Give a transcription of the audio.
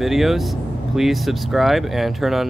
Videos, please subscribe and turn on